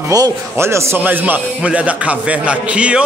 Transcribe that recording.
Bom, olha só mais uma mulher da caverna aqui, ó.